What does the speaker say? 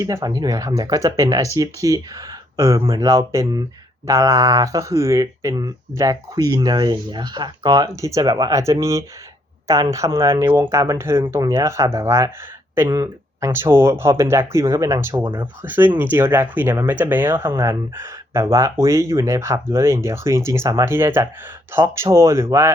ในฝันที่หนูอยากทำเนี่ยก็จะเป็นอาชีพที่ เหมือนเราเป็นดาราก็คือเป็น drag queen อะไรอย่างเงี้ยค่ะก็ที่จะแบบว่าอาจจะมี การทำงานในวงการบันเทิงตรงเนี้ยค่ะแบบว่าเป็นนางโชว์พอเป็น drag queen มันก็เป็นนางโชว์เนอะซึ่งจริงๆแล้ว drag queen เนี่ยมันไม่จำเป็นต้องทำงานแบบว่าอุ๊ยอยู่ในผับหรืออะไรอย่างเดียวคือจริงๆสามารถที่จะจัดทอล์กโชว์หรือว่า